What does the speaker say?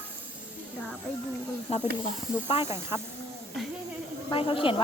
เดี๋ยวไปดูกัน เราไปดูกันดูป้ายก่อนครับ ป้ายเขาเขียนว่า